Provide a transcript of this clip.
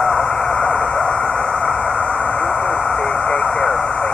You too, Steve. Take care.